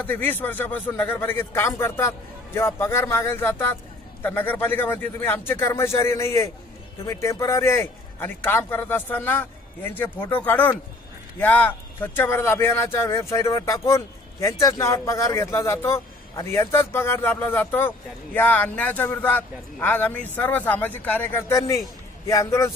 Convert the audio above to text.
ते 20 वर्षापासून नगरपालिकेत काम करतात. जेव्हा पगार मागायला जातात तर नगरपालिका म्हणते, तुम्ही आमचे कर्मचारी नाहीये, तुम्ही टेम्पररी आहे. आणि काम करत असताना यांचे फोटो काढून या स्वच्छ भारत अभियानाच्या वेबसाईटवर टाकून यांच्याच नावात पगार घेतला जातो आणि यांचाच पगार दाबला जातो. या अन्यायाच्या विरोधात आज आम्ही सर्व सामाजिक कार्यकर्त्यांनी हे आंदोलन.